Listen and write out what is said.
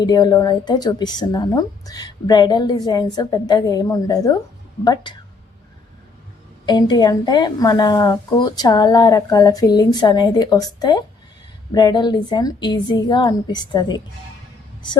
వీడియోలో అయితే చూపిస్తున్నాను. బ్రైడల్ డిజైన్స్ పెద్దగా ఏముండదు, బట్ ఏంటి అంటే మనకు చాలా రకాల ఫిల్లింగ్స్ అనేది వస్తే బ్రైడల్ డిజైన్ ఈజీగా అనిపిస్తుంది. సో.